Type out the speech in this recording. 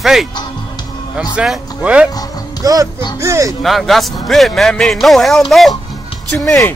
Fake. You know what I'm saying? What? God forbid. Not God forbid, man. I mean, no, hell no. What you mean?